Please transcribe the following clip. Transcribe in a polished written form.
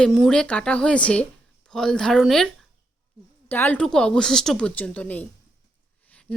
মুড়ে কাটা হয়েছে, ফল ধারণের ডালটুকু অবশিষ্ট পর্যন্ত নেই।